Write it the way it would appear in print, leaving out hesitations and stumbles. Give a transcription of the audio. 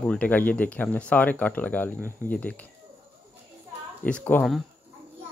उल्टेगा। ये देखिए हमने सारे कट लगा लिए। ये देखिए इसको हम।